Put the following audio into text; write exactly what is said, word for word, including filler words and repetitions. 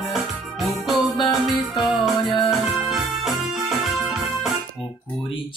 O gol da vitória. O Corinthians.